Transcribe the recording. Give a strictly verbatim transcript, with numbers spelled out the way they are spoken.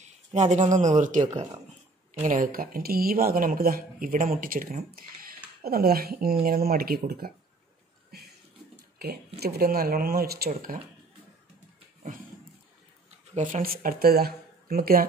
ഇനി അതിനൊന്ന് നിവർത്തി വെക്കുക, ഇങ്ങനെ വെക്കുക. എന്നിട്ട് ഈ ഭാഗം നമുക്കിതാ ഇവിടെ മുട്ടിച്ചെടുക്കണം. അതുകൊണ്ട് ദാ ഇങ്ങനെ ഒന്ന് മടക്കി കൊടുക്കുക. ഓക്കെ, എന്നിട്ട് ഇവിടെ ഒന്ന് നല്ലോണം ഒന്ന് ഒഴിച്ചു കൊടുക്കുക. ഓക്കെ ഫ്രണ്ട്സ്, അടുത്തതാ നമുക്ക്.